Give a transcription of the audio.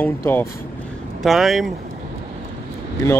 Of time,